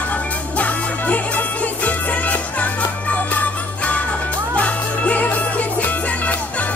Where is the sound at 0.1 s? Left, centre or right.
Centre.